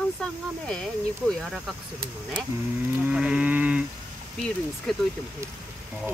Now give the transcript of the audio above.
炭酸がね、肉を柔らかくするのね。だからビールにつけといても平気。